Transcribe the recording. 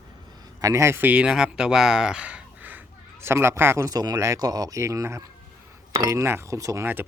อันนี้ให้ฟรีนะครับ แต่ว่า สำหรับค่าขนส่งอะไรก็ออกเองนะครับ ในหน้าขนส่งน่าจะ